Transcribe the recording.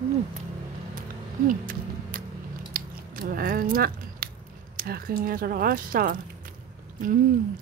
Enak. Dagingnya kerasa.